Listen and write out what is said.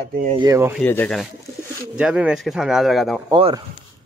आती हैं ये वो ये जगह है। जब भी मैं इसके सामने हाथ लगाता हूँ और।